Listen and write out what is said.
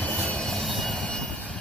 (no speech)